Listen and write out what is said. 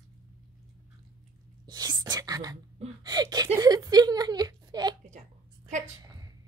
Get the thing on your face. Good job. Catch.